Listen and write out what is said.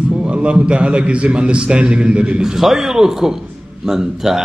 Allah Ta'ala gives him understanding in the religion. خيركم من.